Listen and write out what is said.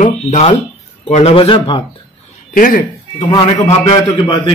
ডাল, করলা ভাজা, ভাত, ঠিক আছে? তোমরা অনেকে ভাববে হয়তো কি বার্থডে।